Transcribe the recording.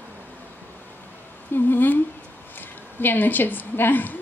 Угу. Ленучец, да.